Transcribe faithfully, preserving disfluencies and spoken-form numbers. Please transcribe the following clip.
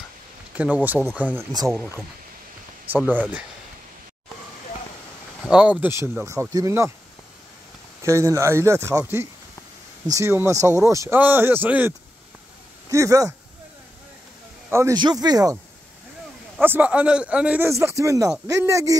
كي نوصلوا دوكا نصوروا لكم، صلوا عليه. آه بدا الشلال خاوتي منا كاين العائلات خاوتي، نسيو ما نصوروش. آه يا سعيد كيفاه راني نشوف فيها. اسمع أنا أنا إذا زلقت منها غير نلاقي.